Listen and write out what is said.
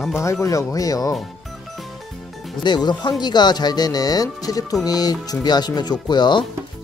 한번 해보려고 해요. 근데 우선 환기가 잘 되는 채집통이 준비하시면 좋고요.